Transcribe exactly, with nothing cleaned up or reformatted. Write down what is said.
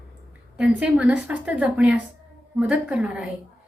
त्यांचे मनस्वास्थ्य जपण्यास मदत करणार आहे.